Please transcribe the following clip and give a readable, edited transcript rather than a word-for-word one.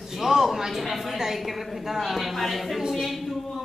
Eso, como ha dicho Rafita, hay que respetar. Y me parece muy bien tu.